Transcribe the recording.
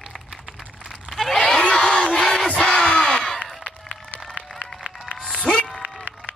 ありがとうございました。そい。